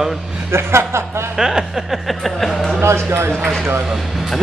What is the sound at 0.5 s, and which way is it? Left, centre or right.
Speech, right.